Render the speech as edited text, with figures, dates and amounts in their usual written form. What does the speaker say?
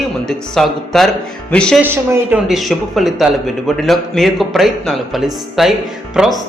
ముందుకు సాగుతారు. విశేషమైనటువంటి శుభ ఫలితాలు వెలువడిన మీ యొక్క ప్రయత్నాలు ఫలిస్తాయి.